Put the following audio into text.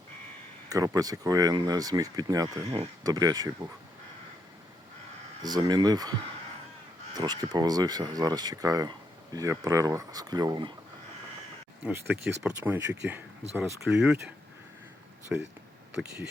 Коропець, якого я не зміг підняти, ну, добрячий був. Замінив, трошки повозився, зараз чекаю, є перерва з кльовом. Ось такі спортсменчики зараз клюють. Цей такий.